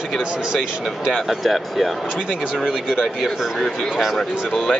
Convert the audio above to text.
To get a sensation of depth. Of depth, yeah. Which we think is a really good idea for a rear view camera because it'll let